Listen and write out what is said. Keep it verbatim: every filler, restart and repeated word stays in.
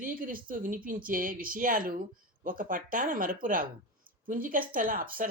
చిత్రీకరిస్తూ వినిపించే విషయాలు ఒక పట్టాన మరపురావు. పుంజికస్థల అప్సరస.